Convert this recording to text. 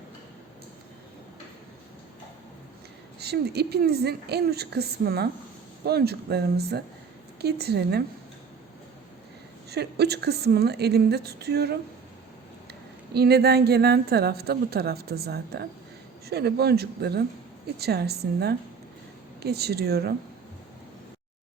Şimdi ipinizin en uç kısmına boncuklarımızı getirelim. Şöyle uç kısmını elimde tutuyorum. İğneden gelen tarafta bu tarafta zaten. Şöyle boncukların içerisinden geçiriyorum.